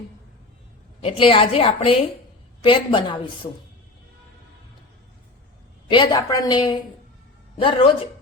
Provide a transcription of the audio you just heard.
એટલે આજે આપણે પેદ બનાવીશું. પેદ આપણને દરરોજ.